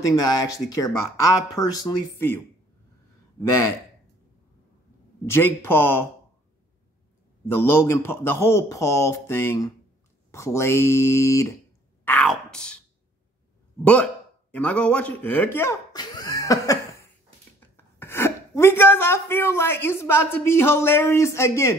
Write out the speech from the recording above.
Thing that I actually care about. I personally feel that Jake Paul, the Logan Paul, the whole Paul thing played out. But am I gonna watch it? Heck yeah. Because I feel like it's about to be hilarious again.